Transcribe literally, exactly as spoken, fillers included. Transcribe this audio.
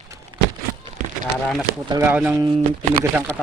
Naranas po talaga ako ng tumigas ang katawan.